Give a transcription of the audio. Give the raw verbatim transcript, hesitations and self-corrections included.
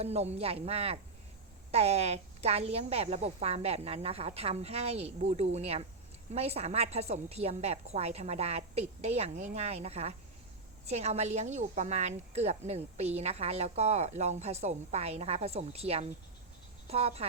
นมใหญ่มาก แต่การเลี้ยงแบบระบบฟาร์มแบบนั้นนะคะทำให้บูดูเนี่ยไม่สามารถผสมเทียมแบบควายธรรมดาติดได้อย่างง่าย ๆนะคะ เชงเอามาเลี้ยงอยู่ประมาณเกือบ หนึ่ง ปีนะคะ แล้วก็ลองผสมไปนะคะ ผสมเทียม พ่อพันธุ์